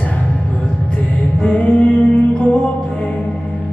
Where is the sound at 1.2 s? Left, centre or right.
Left.